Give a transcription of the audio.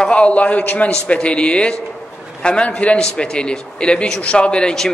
Allaha kimə nisbət eləyir? Həmən pirə nisbət eləyir. Elə bil ki, uşaq verən kim?